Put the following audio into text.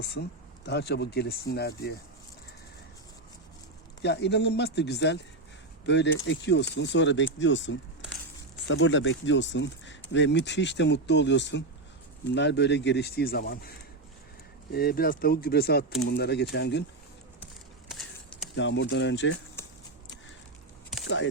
Daha çabuk gelişsinler diye. Ya inanılmaz da güzel. Böyle ekiyorsun, sonra bekliyorsun. Sabırla bekliyorsun ve müthiş de mutlu oluyorsun. Bunlar böyle geliştiği zaman. Biraz tavuk gübresi attım bunlara geçen gün. Yağmurdan önce. Gayet